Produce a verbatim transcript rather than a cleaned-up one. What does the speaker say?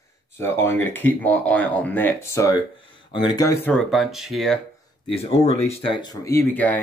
So I'm going to keep my eye on that. So I'm going to go through a bunch here. These are all release dates from E B Games.